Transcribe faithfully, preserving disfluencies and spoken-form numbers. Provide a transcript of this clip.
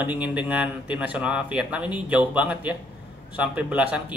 Bandingin dengan tim nasional Vietnam ini jauh banget ya, sampai belasan kilo.